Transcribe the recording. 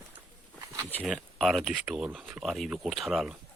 İçine arı düştü oğlum. Şu arıyı bir kurtaralım.